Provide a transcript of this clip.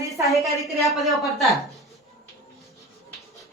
सहाय्यकारी क्रियापदे वापरतात.